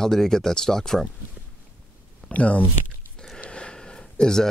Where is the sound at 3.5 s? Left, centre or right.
Left.